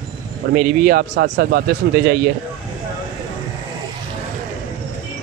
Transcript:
और मेरी भी आप साथ साथ बातें सुनते जाइए।